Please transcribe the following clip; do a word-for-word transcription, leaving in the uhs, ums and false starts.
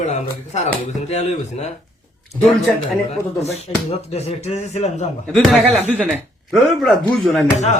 আমরা কি সারা লই বসি, টিয়া লই বসি না। ধরুন এনে কত ধরবে? এই যে যত ছিলাম জামগা। দুজনে খেলাম, দুজনে। এই বড়া দুইজন আমি।